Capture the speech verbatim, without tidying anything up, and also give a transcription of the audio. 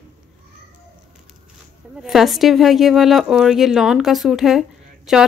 Festive है ये वाला और ये लॉन का सूट है। चार।